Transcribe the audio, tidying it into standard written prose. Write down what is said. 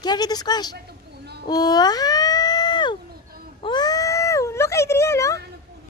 Carry the squash. Wow! Wow! Look, Adriel, oh!